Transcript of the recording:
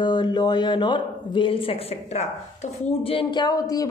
lion और Wales etcetera. तो food chain क्या होती है?